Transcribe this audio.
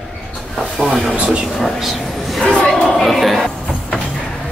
Have fun, I'm switching cars. Okay.